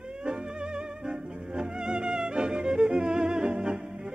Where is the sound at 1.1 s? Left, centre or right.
Centre.